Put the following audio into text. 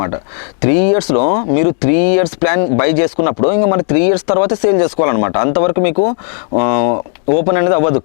3 ఇయర్స్లో మీరు 3 years plan by చేసుకున్నప్పుడు ఇంకా మరి 3 ఇయర్స్ తర్వాత సేల్ చేసుకోవాలన్నమాట. అంతవరకు మీకు ఓపెన్ అనేది అవ్వదు.